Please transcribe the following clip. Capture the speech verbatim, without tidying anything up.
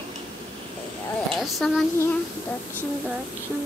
Uh, someone here. Direction, direction.